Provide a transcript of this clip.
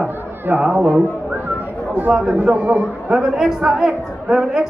Ja, hallo. Ik laat even zo over. We hebben een extra act. We hebben een extra.